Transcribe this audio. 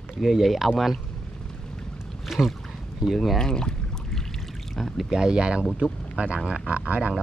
Ghê vậy ông anh. Vừa ngã nha. Đó, điệp dài dài đằng bộ chút ở đằng.